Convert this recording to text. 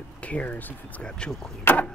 Cares if it's got choke cleaner.